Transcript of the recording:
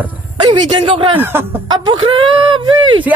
Ay, may John Cochran! Aba, grabe! Si